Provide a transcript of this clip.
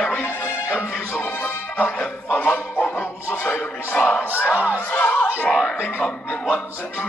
Confusal, the Heffalump or Woozle's very sly. Sly, sly. They come in ones and twos.